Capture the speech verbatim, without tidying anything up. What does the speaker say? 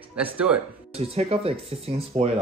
Let's do it. To take off the existing spoiler,